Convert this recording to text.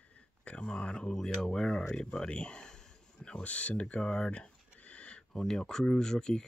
Come on, Julio. Where are you, buddy? Noah Syndergaard. Oneil Cruz, rookie.